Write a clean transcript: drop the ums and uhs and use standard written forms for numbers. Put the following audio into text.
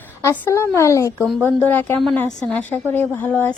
আসসালামু আলাইকুম বন্ধুরা, কেমন আছেন? আশা করি ভালো আছেন।